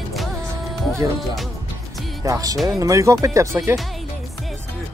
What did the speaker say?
Yaxshi. Nima yuk olib ketyapsiz, aka?